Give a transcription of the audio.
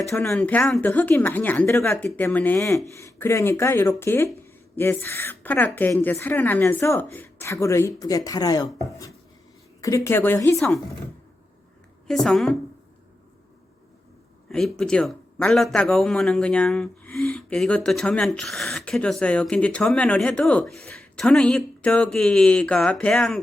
저는 배양도 흙이 많이 안 들어갔기 때문에 그러니까 이렇게 이제 새파랗게 이제 살아나면서 자구를 이쁘게 달아요. 그렇게 하고요. 희성 이쁘죠? 말랐다가 오면은 그냥 이것도 저면 쫙 해줬어요. 근데 저면을 해도 저는 이 저기가 배양.